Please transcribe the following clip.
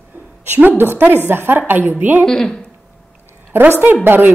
Шумо духтари Зафар Аюбиен? Ростай барои.